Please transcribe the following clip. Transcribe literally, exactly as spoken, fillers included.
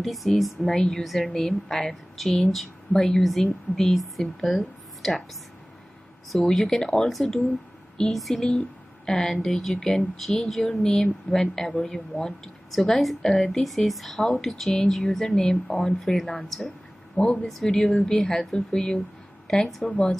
This is my username I have changed by using these simple steps. So you can also do easily, and you can change your name whenever you want. So guys, uh, this is how to change username on Freelancer. Hope this video will be helpful for you. Thanks for watching.